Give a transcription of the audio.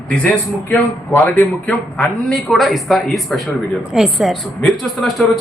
Designs ముఖ్యం, quality ముఖ్యం, అన్ని కూడా ఇస్తా ఈ స్పెషల్ వీడియోలో. Yes sir. So మీరు చూస్తున్న స్టోర్.